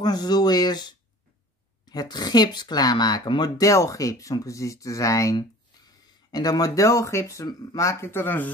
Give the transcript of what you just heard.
Volgens doel is het gips klaarmaken. Modelgips om precies te zijn. En dat modelgips maak ik tot een